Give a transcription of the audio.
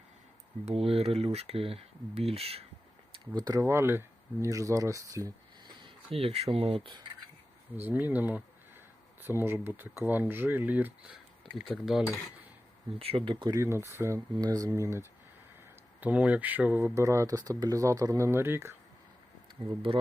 Були релюшки більш витривалі, ніж зараз ці. І якщо ми от змінимо, це може бути Кванджи, Лірт і так далі. Нічого докорінно це не змінить. Тому, якщо ви вибираєте стабілізатор не на рік, вибирайте.